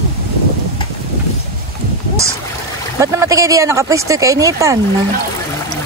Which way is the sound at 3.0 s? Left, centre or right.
Centre.